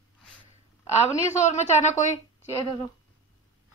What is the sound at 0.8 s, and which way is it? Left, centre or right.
A woman's voice, centre.